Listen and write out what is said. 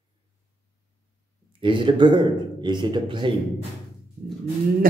Is it a bird? Is it a plane? No.